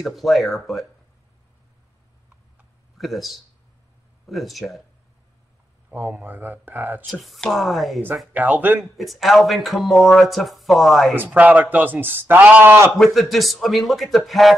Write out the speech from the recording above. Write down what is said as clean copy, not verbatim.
The player, but look at this. Look at this, Chad. Oh my, that patch. To 5. Is that Alvin? It's Alvin Kamara to 5. This product doesn't stop. With the I mean, look at the patch.